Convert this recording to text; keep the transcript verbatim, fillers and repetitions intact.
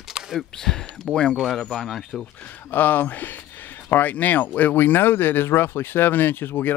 Oops. Boy, I'm glad I buy nice tools. Uh, all right, now we know that it's roughly seven inches. We'll get